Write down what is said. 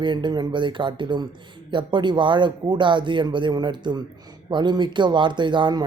வேண்டும் என்பதைக் காட்டிலும் எப்படி வாழக்கூடாது என்பதை உணர்த்தும் வலுமிக்க வார்த்தைதான்.